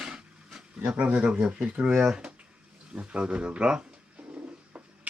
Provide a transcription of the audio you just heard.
Naprawdę dobrze filtruje. Naprawdę dobra.